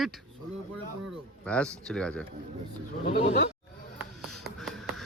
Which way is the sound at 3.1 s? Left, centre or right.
Left.